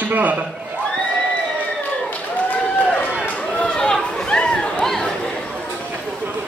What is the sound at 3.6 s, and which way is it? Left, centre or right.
Chatter, centre.